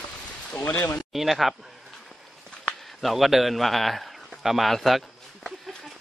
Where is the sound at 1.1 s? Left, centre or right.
Centre.